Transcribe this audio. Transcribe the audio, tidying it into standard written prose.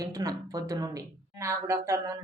తింటున్నా పొద్దున్నుండి. Good afternoon.